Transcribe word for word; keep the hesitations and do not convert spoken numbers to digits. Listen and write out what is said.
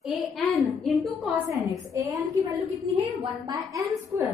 A n into cos n x. A n की value कितनी है? One by n square.